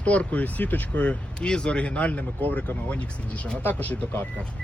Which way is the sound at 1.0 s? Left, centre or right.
Left.